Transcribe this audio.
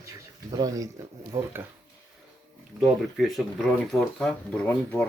Broni worka. Dobry piesek, broń worka, broń worka.